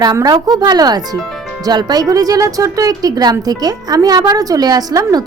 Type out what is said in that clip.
আমরাও খুব ভালো আছি। জলপাইগুড়ি জেলার ছোট্ট একটি গ্রাম থেকে আমি আবারও চলে আসলাম।